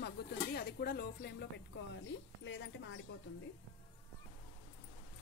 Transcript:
మగ్గుతుంది. అది కూడా లో ఫ్లేమ్లో పెట్టుకోవాలి, లేదంటే మాడిపోతుంది.